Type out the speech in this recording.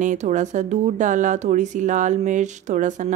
थोड़ा सा दूध डाला, थोड़ी सी लाल मिर्च, थोड़ा सा।